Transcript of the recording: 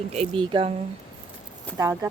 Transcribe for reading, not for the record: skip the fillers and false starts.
Kaibigang dagat.